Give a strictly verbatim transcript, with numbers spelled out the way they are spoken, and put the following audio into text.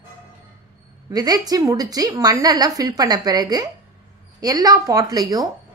விதைச்சி முடித்து மண்ணெல்லாம் ஃபில் பண்ண பிறகு எல்லா பாட்லேயும்.